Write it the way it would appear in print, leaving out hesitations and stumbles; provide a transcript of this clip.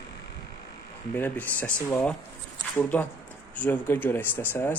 Baxın, belə bir hissəsi var. Burada zövqə görə istəsəz.